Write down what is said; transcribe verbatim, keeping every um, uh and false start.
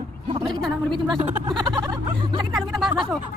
Masakit na, lumit yung braso. Masakit na, lumit ang braso.